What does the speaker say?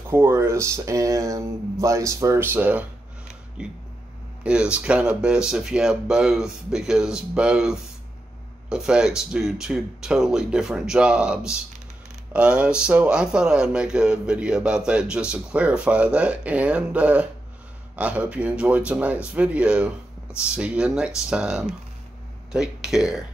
Chorus and vice versa. It's kind of best if you have both, because both effects do two totally different jobs. So I thought I'd make a video about that just to clarify that, and I hope you enjoyed tonight's video. See you next time. Take care.